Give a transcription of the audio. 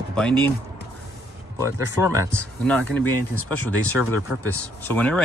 The binding, but they're floor mats. They're not going to be anything special. They serve their purpose. So whenever